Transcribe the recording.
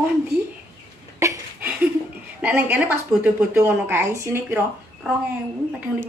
Ndi? Nek neng kene pas bodo-bodo ngono kae isine piro? 2000, kadang.